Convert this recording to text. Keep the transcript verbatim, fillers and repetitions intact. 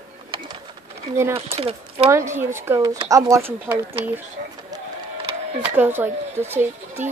And then up to the front, he just goes, I've watched him play with these. He just goes like the safety.